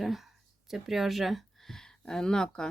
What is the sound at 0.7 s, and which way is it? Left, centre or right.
Speech, centre.